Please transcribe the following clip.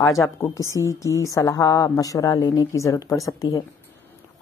आज आपको किसी की सलाह मशवरा लेने की जरूरत पड़ सकती है।